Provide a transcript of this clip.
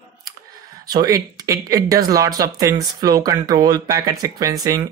So it does lots of things: flow control, packet sequencing,